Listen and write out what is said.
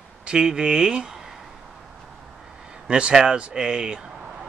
TV. This has a